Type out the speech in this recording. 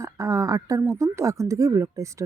8টার মতন। তো এখন থেকেই ব্লগটা স্টার্ট।